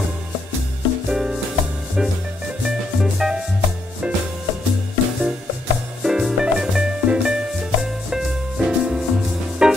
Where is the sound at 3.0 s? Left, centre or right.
Centre.